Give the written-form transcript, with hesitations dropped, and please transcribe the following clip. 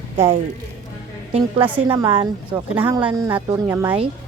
Kay tingklase naman, so kinahanglan naton nga may.